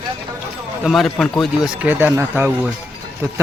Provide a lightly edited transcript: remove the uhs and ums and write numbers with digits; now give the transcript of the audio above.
તમારે પણ કોઈ દિવસ કેદારનાથ આવવું હોય તો.